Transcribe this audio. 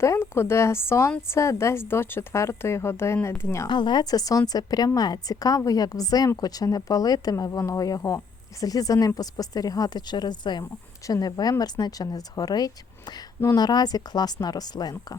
Де сонце десь до 4 години дня. Але це сонце пряме. Цікаво, як взимку, чи не палитиме воно його. І взагалі за ним поспостерігати через зиму. Чи не вимерзне, чи не згорить. Ну, наразі класна рослинка.